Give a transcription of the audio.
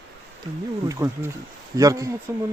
Та ні, вроде Такой бы. Яркий. Ну, це.